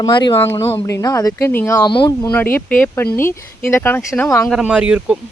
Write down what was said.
மாதிரி வாங்கணும் அப்படின்னா அதுக்கு நீங்கள் அமௌண்ட் முன்னாடியே பே பண்ணி இந்த கனெக்ஷனை வாங்குற மாதிரி இருக்கும்.